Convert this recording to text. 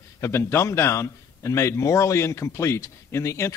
have been dumbed down and made morally incomplete in the